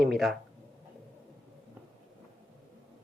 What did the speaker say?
입니다.